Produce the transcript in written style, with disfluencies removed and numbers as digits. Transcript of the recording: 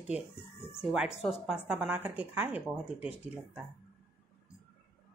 से white sauce pasta बना करके खाएं, ये बहुत ही टेस्टी लगता है।